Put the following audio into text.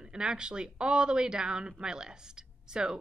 And actually all the way down my list. So